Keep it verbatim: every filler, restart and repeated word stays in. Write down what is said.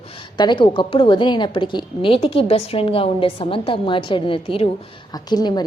తనకి ఒకప్పుడు వదిలైనప్పటికీ నేటికి బెస్ట్ ఫ్రెండ్గా ఉండే సమంత మాట్లాడిన తీరు అఖిల్ని మరి.